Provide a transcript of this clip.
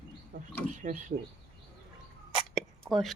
কষ্ট শেষ নেই। কষ্ট।